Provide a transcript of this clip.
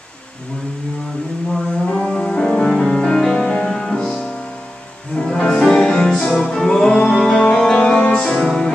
When you're in my arms and I feel you so close to